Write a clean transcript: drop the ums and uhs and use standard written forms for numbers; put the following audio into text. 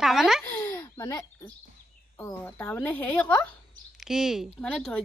তাৰমানে? মানে তাৰমানে হেৰি আকৌ। কি? মানে।